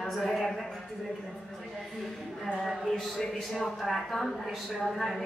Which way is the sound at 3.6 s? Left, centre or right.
Centre.